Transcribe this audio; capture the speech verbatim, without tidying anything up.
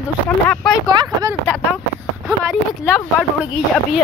दूसरा मैं आपको एक और खबर बताता हूँ, हमारी एक लव बर्ड उड़ गई अभी।